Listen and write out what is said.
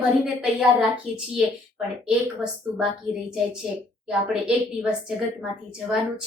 ભરીને તૈયાર રાખીએ છીએ, પણ એક વસ્તુ બાકી રહી જાય છે કે આપણે એક દિવસ જગતમાંથી જવાનું છે.